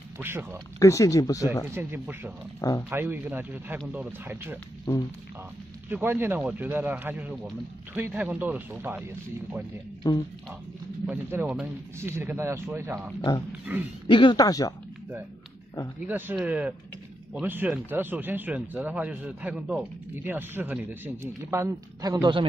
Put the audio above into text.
不适合，跟线径不适合。对，跟线径不适合。还有一个呢，就是太空豆的材质。最关键的，我觉得呢，还就是我们推太空豆的手法也是一个关键。关键这里我们细细的跟大家说一下啊。一个是大小。对。一个是我们选择，首先选择的话就是太空豆一定要适合你的线径，一般太空豆上面。